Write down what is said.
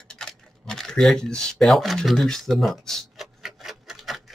I've created a spout to loose the nuts.